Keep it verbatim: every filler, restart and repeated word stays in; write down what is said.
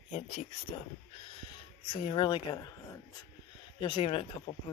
Antique stuff. So you really gotta hunt. There's even a couple booths.